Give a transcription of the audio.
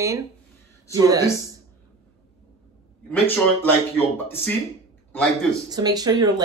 So this, make sure like your, see, like this. So make sure your